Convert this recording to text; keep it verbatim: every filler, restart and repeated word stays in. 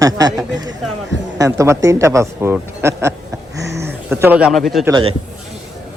হ্যাঁ, তোমার তিনটা পাসপোর্ট। তো চলো যে আমরা ভিতরে চলে যাই।